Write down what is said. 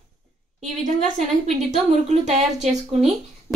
ఈ విధంగా శనగపిండితో మురుకులు తయారు చేసుకుని.